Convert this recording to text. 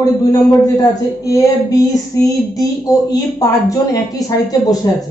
2 নম্বর যেটা আছে, A B C D O E পাঁচজন একই সারিতে বসে আছে।